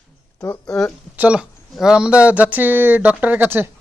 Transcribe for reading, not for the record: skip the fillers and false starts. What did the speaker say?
তো চলো এবার আমরা যাচ্ছি ডক্টরের কাছে।